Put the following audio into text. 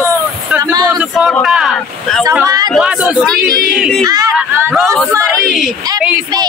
Sa sumusuporta sa Wados TV at Rosemary Facebook.